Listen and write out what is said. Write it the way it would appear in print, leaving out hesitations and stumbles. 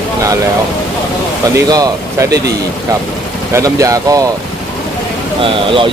นานแล้ว ตอนนี้ก็ใช้ได้ดีครับและน้ำยาก็ รอ